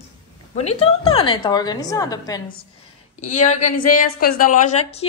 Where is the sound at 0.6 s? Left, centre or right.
Centre.